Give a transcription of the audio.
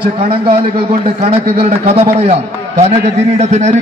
കണങ്കാലുകൾ കൊണ്ട് കണക്കുകളുടെ കഥ പറയാൻ കനക കിരീടത്തിന്.